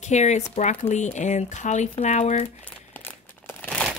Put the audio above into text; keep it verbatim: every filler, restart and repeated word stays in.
Carrots, broccoli, and cauliflower.